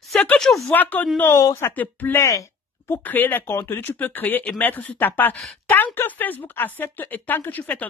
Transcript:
Ce que tu vois que non, ça te plaît pour créer les contenus, tu peux créer et mettre sur ta page. Tant que Facebook accepte et tant que tu fais ton